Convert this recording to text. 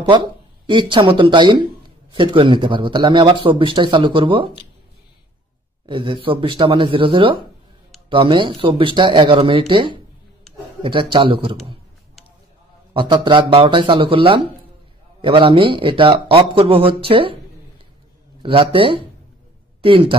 পর ইচ্ছা মতন টাইম সেট করে নিতে পারবো। তাহলে আমি আবার 24টায় চালু করব। এই যে 24টা মানে 00, তো আমি 24টা 11 মিনিটে এটা চালু করব, অর্থাৎ রাত 12টায় চালু করলাম। এবার আমি এটা অফ করব হচ্ছে রাতে 3টা।